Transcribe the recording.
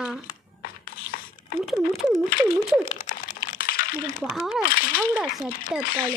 முடிச்சுடு முடிச்சுடு முடிச்சுடு முடிச்சுடு. இது வாடா சாவுடா செத்த பயலே.